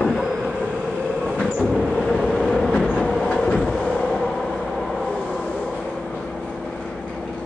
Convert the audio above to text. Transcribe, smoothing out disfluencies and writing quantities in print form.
(no speech)